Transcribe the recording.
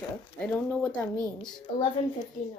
I don't know what that means. 11:59.